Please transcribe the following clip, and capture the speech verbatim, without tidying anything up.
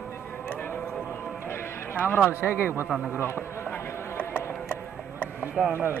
కెమెరాలు షేక్ అయిపోతుంది గురు. ఇంకా ఉన్నారు.